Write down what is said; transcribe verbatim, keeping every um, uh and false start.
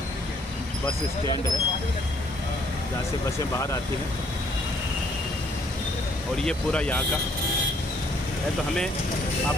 Bus stand है जहाँ से बसें बाहर आती हैं और ये पूरा यहाँ का है। तो हमें।